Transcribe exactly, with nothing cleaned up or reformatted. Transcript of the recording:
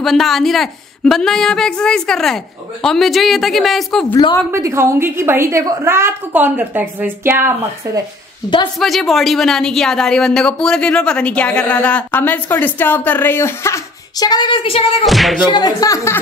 बंदा आ नहीं रहा है, बंदा यहाँ पे एक्सरसाइज कर रहा है। और मुझे ये था कि मैं इसको व्लॉग में दिखाऊंगी कि भाई देखो रात को कौन करता है एक्सरसाइज, क्या मकसद है। दस बजे बॉडी बनाने की याद आ रही है बंदे को, पूरे दिन में पता नहीं क्या कर रहा था। अब मैं इसको डिस्टर्ब कर रही हूँ। शक्ल देखो इसकी, शक्ल देखो, शक्ल।